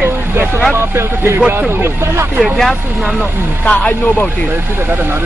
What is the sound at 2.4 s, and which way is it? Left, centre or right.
Speech, centre.